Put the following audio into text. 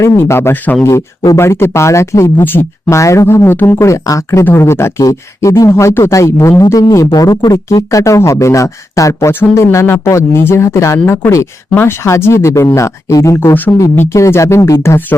পারেননি বাবার সঙ্গে। ও বাড়িতে পা রাখলেই বুঝি মায়ের অভাব নতুন করে আঁকড়ে ধরবে তাকে। এদিন হয়তো তাই বন্ধুদের নিয়ে বড় করে কেক কাটাও হবে না। তার পছন্দের নানা পদ নিজের হাতে রান্না করে মা সাজিয়ে দেবেন না। এই দিন কৌশাম্বী বিকেলে যাবেন বৃদ্ধাশ্রম।